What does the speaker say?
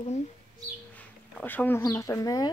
Aber schauen wir nochmal nach der Map.